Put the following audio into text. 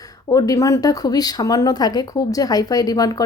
ওর ডিমান্ডটা খুবই সামান্য থাকে, খুব যে hi fi demand করে।